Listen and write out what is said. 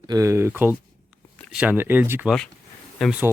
Kol yani elcik var. Hem sol.